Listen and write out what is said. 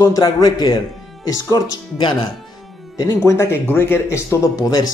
Contra Wrecker, Scourge gana. Ten en cuenta que Wrecker es todo poder.